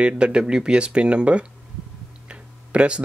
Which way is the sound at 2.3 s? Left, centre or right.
Right.